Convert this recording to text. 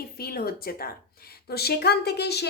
Feel হচ্ছে তার। তো সেখান থেকেই সে